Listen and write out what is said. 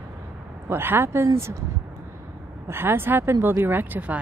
What has happened will be rectified.